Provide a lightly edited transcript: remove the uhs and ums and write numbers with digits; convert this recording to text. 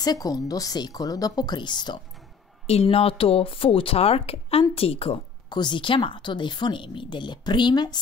II secolo d.C. Il noto Futhark antico, così chiamato dai fonemi delle prime